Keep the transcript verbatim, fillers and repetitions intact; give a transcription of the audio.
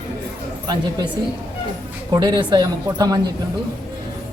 అని చెప్పేసి కొడేరేసాయమ్మ కొట్టమని చెప్పిండు.